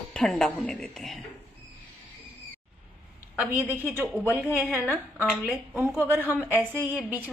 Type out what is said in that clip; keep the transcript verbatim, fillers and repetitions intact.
ठंडा होने देते हैं। अब ये देखिए जो उबल गए हैं ना आंवले, उनको अगर हम ऐसे ये बीच।